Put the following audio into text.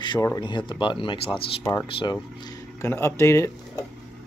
Short when you hit the button, makes lots of sparks. So I'm going to update it.